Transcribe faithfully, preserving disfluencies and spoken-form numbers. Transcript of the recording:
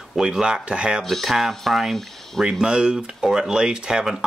We'd like to have the time frame removed, or at least have an